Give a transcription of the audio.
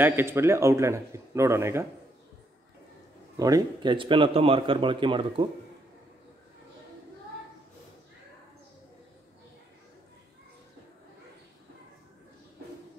Black ಕೆಚ್ ಪೆನ್ಲಿ outline ಹಾಕ್ತೀನಿ. ನೋಡೋಣ ಈಗ. ನೋಡಿ, ಕೆಚ್ ಪೆನ್ ಅಥವಾ ಮಾರ್ಕರ್ ಬಳಕೆ ಮಾಡಬೇಕು.